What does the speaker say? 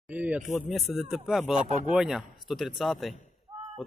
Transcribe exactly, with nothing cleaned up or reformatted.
Привет, вот место Д Т П, была погоня, сто тридцатый. Вот.